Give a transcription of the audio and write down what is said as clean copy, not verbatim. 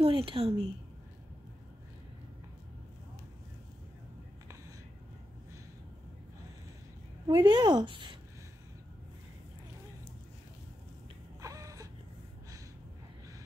You want to tell me? What else?